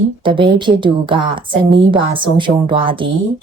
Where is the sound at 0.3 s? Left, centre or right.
Centre.